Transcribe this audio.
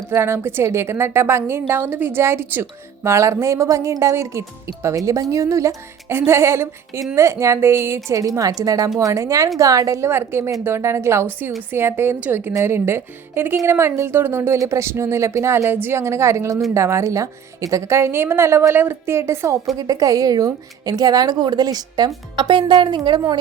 നമുക്ക് ചെടിയൊക്കെ നട്ടാൽ ഭംഗി ഉണ്ടാവുമെന്ന് വിചാരിച്ചു. വളർന്നു കഴിയുമ്പോൾ ഭംഗി ഉണ്ടാവുമായിരിക്കും. ഇപ്പം വലിയ ഭംഗിയൊന്നുമില്ല. എന്തായാലും ഇന്ന് ഞാൻ ദേ ഈ ചെടി മാറ്റി നടാൻ പോവാണ്. ഞാൻ ഗാർഡനിൽ വർക്ക് ചെയ്യുമ്പോൾ എന്തുകൊണ്ടാണ് ഗ്ലൗസ് യൂസ് ചെയ്യാത്തതെന്ന് ചോദിക്കുന്നവരുണ്ട്. എനിക്കിങ്ങനെ മണ്ണിൽ തൊടുന്നതുകൊണ്ട് വലിയ പ്രശ്നമൊന്നുമില്ല. പിന്നെ അലർജിയോ അങ്ങനെ കാര്യങ്ങളൊന്നും ഉണ്ടാവാറില്ല. ഇതൊക്കെ കഴിഞ്ഞ് കഴിയുമ്പോൾ നല്ലപോലെ വൃത്തിയായിട്ട് സോപ്പൊക്കെ ഇട്ട് കൈ കഴുകും. എനിക്കതാണ് കൂടുതൽ ഇഷ്ടം. അപ്പോൾ എന്താണ് നിങ്ങളുടെ മോർണിംഗ്?